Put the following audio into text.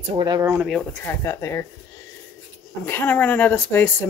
Or whatever. I want to be able to track that there. I'm kind of running out of space, so